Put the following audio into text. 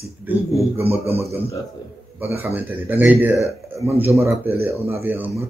Dañ ko gëm a gëm a gëm ba nga xamante ni da ngay de. Man, je me rappelle, on avait un match.